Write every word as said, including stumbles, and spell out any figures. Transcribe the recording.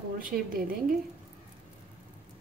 गोल shape दे देंगे।